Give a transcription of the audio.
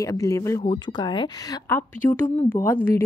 Available हो चुका है। आप यूट्यूब में बहुत वीडियो।